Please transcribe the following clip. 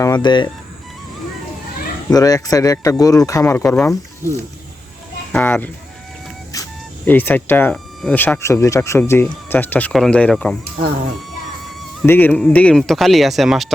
আমাদের ধরো এক সাইডে একটা গরুর খামার করবাম, আর এই সাইডটা শাকসবজি টাকসবজি চাষ টাস করন যায় এরকম। দিঘির দিঘির তো খালি আছে, মাছ।